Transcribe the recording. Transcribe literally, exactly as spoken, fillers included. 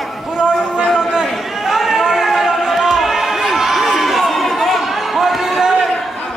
Put all your weight on that. Put all your weight on that arm. Hug your leg.